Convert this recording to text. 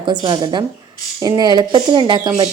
സ്വാഗതം. ഇന്ന് എളുപ്പത്തിൽ ഉണ്ടാക്കാൻ പറ്റുന്ന